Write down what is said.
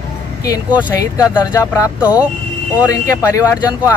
कि इनको शहीद का दर्जा प्राप्त हो और इनके परिवारजन को।